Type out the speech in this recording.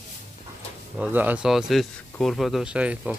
Hozir asosiy ko'rpa to'shak.